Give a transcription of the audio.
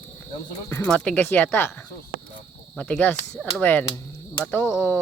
Matigas yata. Matigas. Ano ba yan? Bato o